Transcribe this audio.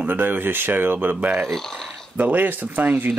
To do is just show you a little bit about it. The list of things you